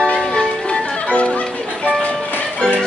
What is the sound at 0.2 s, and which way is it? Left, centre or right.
Music, centre.